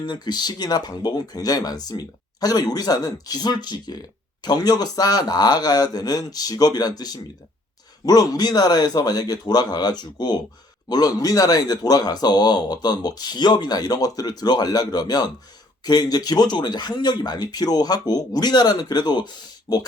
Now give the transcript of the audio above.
있는 그 시기나 방법은 굉장히 많습니다. 하지만 요리사는 기술직이에요. 경력을 쌓아 나아가야 되는 직업이란 뜻입니다. 물론 우리나라에서 만약에 돌아가가지고, 물론 우리나라에 이제 돌아가서 어떤 뭐 기업이나 이런 것들을 들어가려 그러면 이제 기본적으로 이제 학력이 많이 필요하고, 우리나라는 그래도 뭐